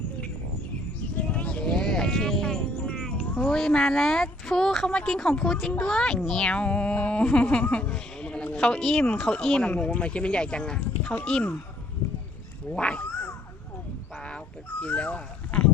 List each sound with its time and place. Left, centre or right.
1.1 s a sound: centre
1.7 s music: centre
2.7 s music: left
3.2 s cat: centre
3.6 s a woman's voice: centre
6.4 s a sound: centre
8.8 s a woman's voice: centre
9.6 s a sound: left
10.8 s speech: left
11.3 s a sound: centre
12.7 s cat: centre
14.2 s speech: centre